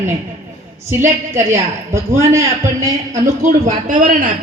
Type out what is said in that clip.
Select કર્યા, ભગવાને આપણને અનુકૂળ વાતાવરણ આપ્યું.